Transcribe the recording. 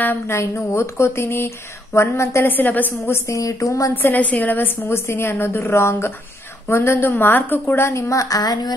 ನಾ ಇನ್ನೂ ಓದ್ಕೋತೀನಿ, 1 ಮಂತಲ್ಲೇ ಸಿಲೆಬಸ್ ಮುಗಿಸ್ತೀನಿ, 2 ಮಂತ್ಸಲ್ಲೇ ಸಿಲೆಬಸ್ ಮುಗಿಸ್ತೀನಿ ಅನ್ನೋದು ರಾಂಗ್. ಒಂದೊಂದು ಮಾರ್ಕ್ ಕೂಡ ನಿಮ್ಮ ಆನ್ಯುವಲ್.